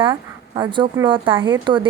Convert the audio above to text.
जो क्लॉथ आहे तो.